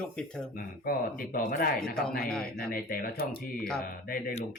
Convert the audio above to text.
ช่วงปิดเทอม ก็ติดต่อมาได้นะครับ ติดต่อมาได้ครับ ในแต่ละช่องที่ ครับ ได้ลง